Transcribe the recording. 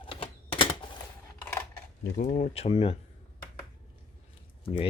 그리고 전면.